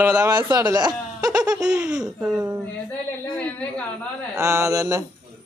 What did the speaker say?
60-ാം വയസ്സാണല്ലേ? ആ, അതന്നെ.